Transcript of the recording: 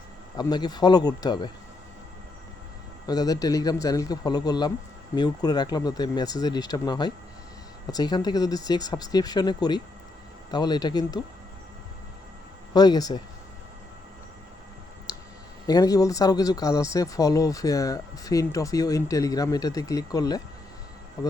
আপনাকে ফলো করতে হবে। আমি তাদের টেলিগ্রাম চ্যানেলকে ফলো করলাম, মিউট করে রাখলাম যাতে মেসেজে ডিস্টার্ব না হয়। আচ্ছা, এখান থেকে যদি চেক সাবস্ক্রিপশনে করি তাহলে এটা কিন্তু হয়ে গেছে। এখানে কি বলতেছে, আরও কিছু কাজ আছে, ফলো ফিনটোপিও ইন টেলিগ্রাম, এটাতে ক্লিক করলে।